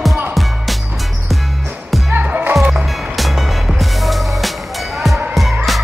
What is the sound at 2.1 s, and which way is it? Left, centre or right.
Music, right.